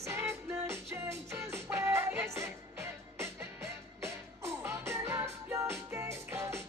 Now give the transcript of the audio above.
Sinner change his ways. Open up your gates, 'cause